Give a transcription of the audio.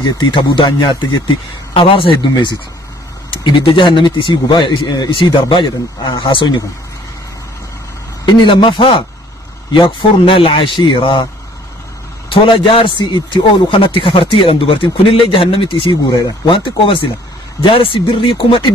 Jetti, tabudaan nyaatte jetti, abaarsa heddummeessiti. Ibidda jahannamitti isii gubaa, isii darbaa jedhan haasoyni kun. Inni lammaffaa, yakfurna alcashiira, tola jaarsi itti oolu kanatti kafartii jedhan dubartiin kunillee jahannamitti isii guura jedhan. Waan xiqqoo barsila jaarsi birrii kuma.